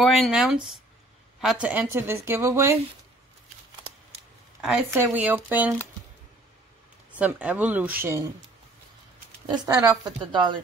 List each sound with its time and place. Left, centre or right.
0.0 s a woman's voice: centre
4.6 s a woman's voice: centre
7.1 s a woman's voice: centre
9.5 s a woman's voice: centre